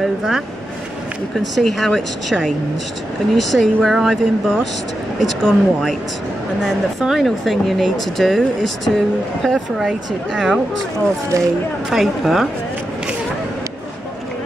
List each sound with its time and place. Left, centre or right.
0.0 s speech: centre
1.4 s speech: centre
11.3 s speech: right
11.9 s speech: centre